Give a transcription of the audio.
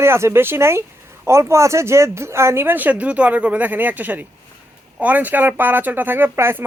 আছে, বেশি নাই, অল্প আছে। যে নেবেন সে দ্রুত অর্ডার করবেন। দেখেন এই একটা শাড়ি, অরেঞ্জ কালার পার আঁচলটা থাকবে, প্রাইস।